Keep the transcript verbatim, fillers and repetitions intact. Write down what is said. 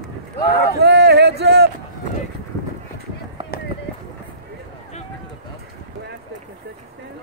Gotta play, heads up.